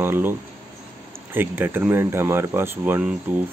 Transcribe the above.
मान लो एक डिटर्मिनेंट है हमारे पास 1 2।